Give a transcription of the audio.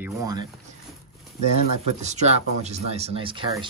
You want it. Then I put the strap on, which is nice, a nice carry.